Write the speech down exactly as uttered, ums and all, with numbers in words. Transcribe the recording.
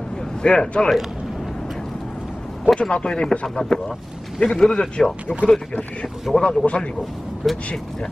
예, 잘라요. 고쳐 놔둬야 됩니다, 상단부는. 여기 늘어졌죠? 요 걷어주게 해주시고, 요거 다 요거 살리고. 그렇지. 예.